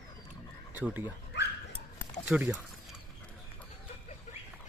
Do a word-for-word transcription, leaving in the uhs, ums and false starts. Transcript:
छूट गया, छूट गया।